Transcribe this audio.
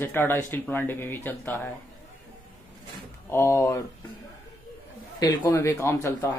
Tata steel plant में भी चलता है और टेलको में भी काम चलता है।